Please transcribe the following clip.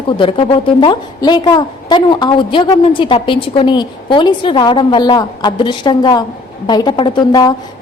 దొరకబోతుందా, లేక తను ఆ ఉద్యోగం నుంచి తప్పించుకొని పోలీసులు రావడం వల్ల అదృష్టంగా బయటపడుతుందా?